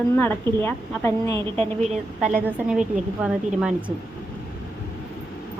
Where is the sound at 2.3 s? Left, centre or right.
Centre.